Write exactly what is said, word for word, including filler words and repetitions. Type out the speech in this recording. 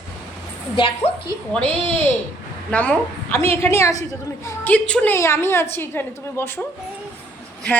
দেখো কি করে। নামো, আমি এখানেই আছি তো, তুমি কিচ্ছু নেই, আমি আছি এখানে, তুমি বসো। হ্যাঁ।